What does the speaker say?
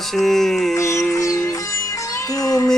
তুমি।